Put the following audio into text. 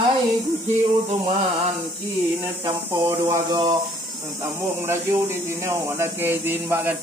Hai Guci Usman, ci neutampo dua goe. Sambông laju di sinoe lakée idin bak gata.